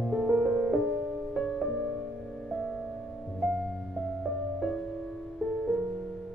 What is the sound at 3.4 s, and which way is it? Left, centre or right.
Music, centre.